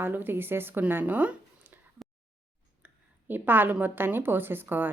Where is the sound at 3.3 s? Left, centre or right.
Right.